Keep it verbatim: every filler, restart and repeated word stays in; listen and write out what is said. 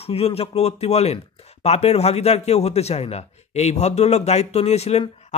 সুজন চক্রবর্তী বলেন, পাপের ভাগীদার কেউ হতে চায় না। এই ভদ্রলোক দায়িত্ব নিয়েছিলেন।